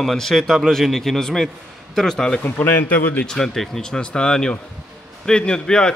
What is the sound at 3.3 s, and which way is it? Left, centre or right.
Speech, centre.